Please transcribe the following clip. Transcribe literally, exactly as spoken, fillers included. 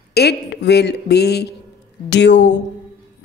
It will be due.